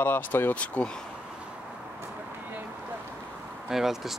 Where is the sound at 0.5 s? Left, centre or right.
Left.